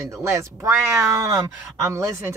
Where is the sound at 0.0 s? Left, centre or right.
Right.